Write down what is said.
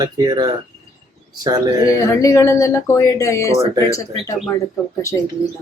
ಬಾಲಕಿಯರ ಶಾಲೆ. ಹಳ್ಳಿಗಳಲ್ಲೆಲ್ಲ co-ed separate separate ಆಗಿ ಮಾಡೋಕ್ಕೆ ಅವಕಾಶ ಇರಲಿಲ್ಲ.